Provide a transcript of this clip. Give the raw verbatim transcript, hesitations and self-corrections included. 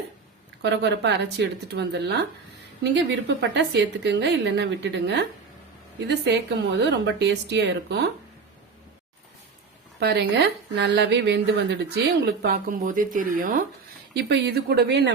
கொர கொரப்பா அரைச்சி எடுத்துட்டு வந்துடலாம். நீங்க விருப்பப்பட்டா சேர்த்துக்குங்க, இல்லைன்னா விட்டுடுங்க. இது சேர்க்கும் போது ரொம்ப டேஸ்டியா இருக்கும். பாருங்க, நல்லாவே வெந்து வந்துடுச்சு. உங்களுக்கு பார்க்கும் போதே தெரியும். இப்ப இது கூடவே.